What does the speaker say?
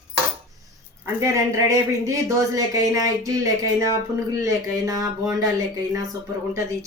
అంతేనండి, రెడీ అయిపోయింది. దోశ లేకైనా, ఇడ్లీ లేకైనా, పునుగులు లేకైనా, బోండాలు లేకైనా సూపర్గా ఉంటుంది.